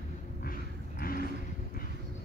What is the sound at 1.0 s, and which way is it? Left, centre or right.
Vehicle, left.